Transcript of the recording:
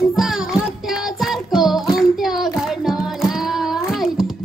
अत्याचारको अन्त्य गर्नलाई।